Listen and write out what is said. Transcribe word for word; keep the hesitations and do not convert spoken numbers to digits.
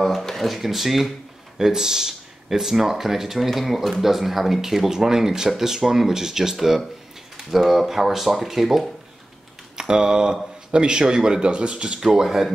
Uh, as you can see, it's it's not connected to anything. It doesn't have any cables running except this one, which is just the, the power socket cable. Uh, let me show you what it does. Let's just go ahead.